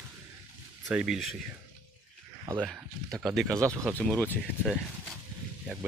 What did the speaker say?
Цей більший. Але така дика засуха в цьому році, це якби.